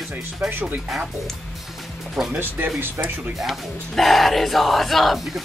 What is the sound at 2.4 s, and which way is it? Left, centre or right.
Speech, right.